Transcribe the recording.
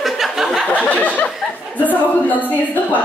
To się cieszę. Za samochód nocny jest dopłata.